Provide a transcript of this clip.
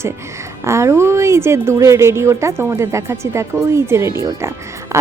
আর ওই যে দূরের রেডিওটা তোমাদের দেখাচ্ছি, দেখো ওই যে রেডিওটা। আর